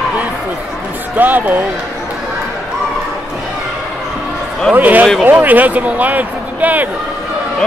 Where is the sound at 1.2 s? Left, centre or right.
Right.